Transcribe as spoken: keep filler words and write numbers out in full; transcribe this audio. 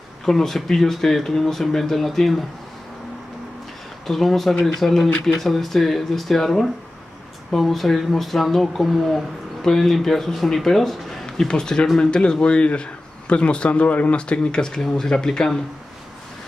Con los cepillos que tuvimos en venta en la tienda. Entonces vamos a realizar la limpieza de este, de este árbol. Vamos a ir mostrando cómo pueden limpiar sus juníperos y posteriormente les voy a ir pues mostrando algunas técnicas que le vamos a ir aplicando.